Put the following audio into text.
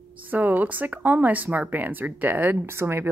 So it looks like all my smartbands are dead, so maybe